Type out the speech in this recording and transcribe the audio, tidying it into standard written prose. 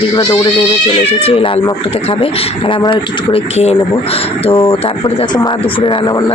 করে দৌড়ে নেমে চলে এসেছি, ওই লাল মগটাতে খাবে, আর আমরা একটু একটু করে খেয়ে নেবো। তো তারপরে দেখো মা দুপুরে রান্নাবান্না।